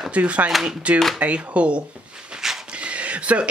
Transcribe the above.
Do finally do a haul. So